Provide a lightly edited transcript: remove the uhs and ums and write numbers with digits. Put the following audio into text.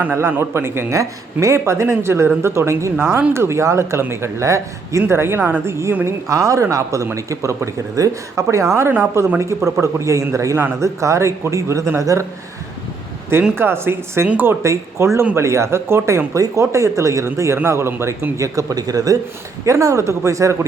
நல்லா நோட் பண்ணிக்கோங்க. மே 15 தொடங்கி 4 வியாழக்கிழமைகளில் இந்த ரயிலானது ஈவினிங் 6:40 மணிக்கு புறப்படுகிறது. அப்படி 6:40 மணிக்கு புறப்படக்கூடிய இந்த ரயிலானது காரைக்குடி, விருதுநகர், தென்காசி, செங்கோட்டை, கொல்லம் வழியாக கோட்டயம் போய் கோட்டயத்தில் இருந்து எர்ணாகுளம் வரைக்கும் இயக்கப்படுகிறது. எர்ணாகுளத்துக்கு போய் சேரக்கூடிய